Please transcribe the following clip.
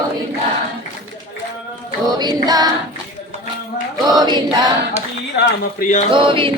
Govinda Govinda Rama Priya Govinda.